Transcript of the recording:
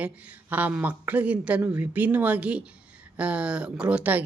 ಆ ಮಕ್ಳಿಗಿಂತನೂ ವಿಭಿನ್ನವಾಗಿ ಗ್ರೋತಾಗಿ.